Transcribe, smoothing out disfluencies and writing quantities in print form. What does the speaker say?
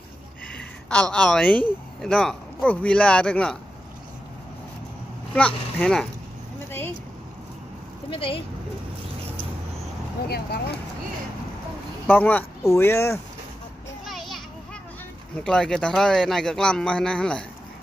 Ăl ăl ih, nŏ, kơ villa dơ̆ng nŏ. Plă, hĕ nă. Ƀơ̆ng mă, ui yơh. Klai kơ ta hrơi anai kơ klăm mơ̆ anai lĕ.